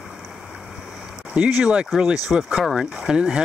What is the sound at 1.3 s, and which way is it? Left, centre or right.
Speech, right.